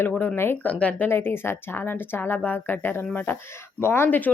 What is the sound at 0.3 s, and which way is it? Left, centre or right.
Speech, left.